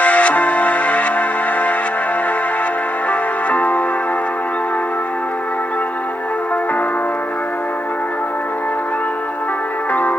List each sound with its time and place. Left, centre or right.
0.0 s music: left
3.1 s music: left
9.9 s music: left